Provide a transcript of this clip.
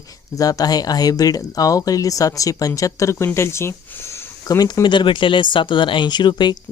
जात आहे हायब्रिड. आवक आलेली 775 क्विंटलची. कमीत कमी दर भेटलेले आहे 7080 रुपये.